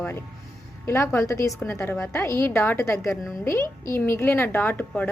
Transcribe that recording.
ఇలా కొలత తీసుకున్న తర్వాత ఈ డాట్ దగ్గర నుండి ఈ మిగిలిన డాట్ పొడవు.